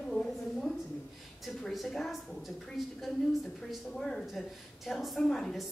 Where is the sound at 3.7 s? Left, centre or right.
Centre.